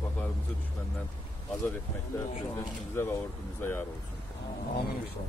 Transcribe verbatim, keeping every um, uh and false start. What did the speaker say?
Torpaqlarımızı düşməndən azad etməkdə prezidentimizə və ordumuza yar olsun. Amin.